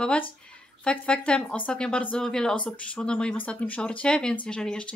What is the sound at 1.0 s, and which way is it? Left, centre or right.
Speech, centre.